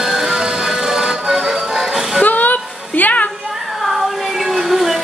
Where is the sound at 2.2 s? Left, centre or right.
Left.